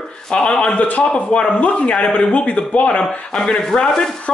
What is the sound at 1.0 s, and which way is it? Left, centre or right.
Speech, left.